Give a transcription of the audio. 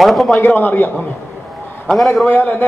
കുഴപ്പം ഭയങ്കരമാണെന്ന് അറിയാം. അങ്ങനെ കൃപയാൽ എന്നെ.